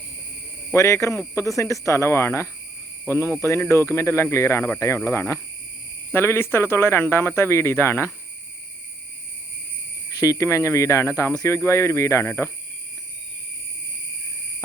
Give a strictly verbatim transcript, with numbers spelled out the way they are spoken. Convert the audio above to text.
ഒരേക്കർ മുപ്പത് സെൻറ്റ് സ്ഥലമാണ്. ഒന്ന് മുപ്പതിന് ഡോക്യുമെന്റ് എല്ലാം ക്ലിയർ ആണ്, പട്ടയം ഉള്ളതാണ്. നിലവിൽ ഈ സ്ഥലത്തുള്ള രണ്ടാമത്തെ വീട് ഇതാണ്. ഷീറ്റ് മേഞ്ഞ വീടാണ്, താമസയോഗ്യമായ ഒരു വീടാണ് കേട്ടോ.